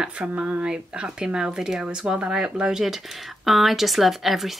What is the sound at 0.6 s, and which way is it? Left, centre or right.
Speech, right.